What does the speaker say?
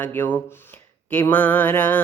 લાગ્યો કે મારા.